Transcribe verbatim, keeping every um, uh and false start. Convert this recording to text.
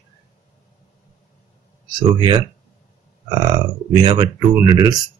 So here uh, we have a two needles.